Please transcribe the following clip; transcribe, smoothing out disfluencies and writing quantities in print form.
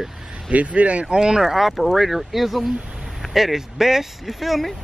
If it ain't owner operatorism at its best, you feel me?